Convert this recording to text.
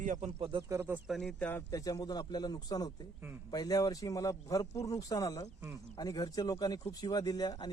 आपण पद्धत करत असताना त्याच्यामधून आपल्याला नुकसान होते. पहिल्या वर्षी मला भरपूर नुकसान आलं आणि घरच्या लोकांनी खूप शिवा दिल्या आणि.